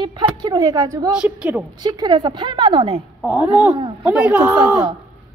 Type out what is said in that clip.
8kg 해가지고 10kg. 10kg에서 8만 원에. 어머, 어머 이거. 엄청 싸죠?